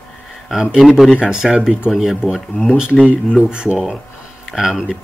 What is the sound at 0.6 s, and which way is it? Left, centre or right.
Speech, centre.